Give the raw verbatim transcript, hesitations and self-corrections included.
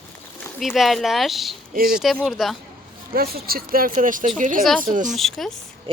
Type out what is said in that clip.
Biberler Evet. işte burada. Nasıl çıktı arkadaşlar, görüyor Çok güzel musunuz? tutmuş kız.